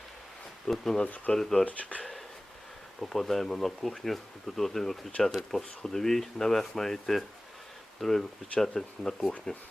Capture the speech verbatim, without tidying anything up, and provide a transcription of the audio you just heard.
Тут у нас коридорчик. Попадаємо на кухню. Тут один выключатель по сходовій наверх має йти, другий выключатель на кухню.